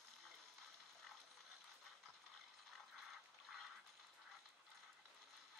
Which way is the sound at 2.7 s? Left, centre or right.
Centre.